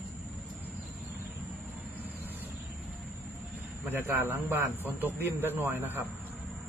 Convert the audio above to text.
บรรยากาศหลังบ้านฝนตกดินจักหน่อยนะครับ